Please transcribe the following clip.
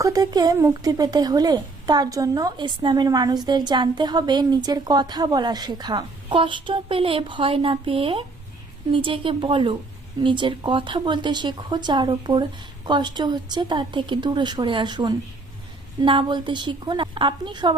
থেকে মুক্তি পেতে হলে তার জন্য ইসলামের মানুষদের জানতে হবে নিজের কথা বলা শেখা। কষ্ট পেলে ভয় না পেয়ে নিজেকে বলো, নিজের কথা বলতে শেখো। যার ওপর কষ্ট হচ্ছে তার থেকে দূরে সরে আসুন, না বলতে শিখুন। আপনি সবার।